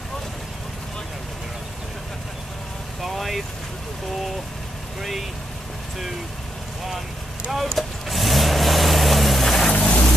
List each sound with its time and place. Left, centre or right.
3.0 s vehicle: centre
7.5 s vehicle: centre
9.7 s vehicle: left